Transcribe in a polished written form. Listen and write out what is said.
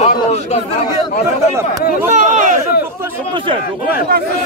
Бір талап.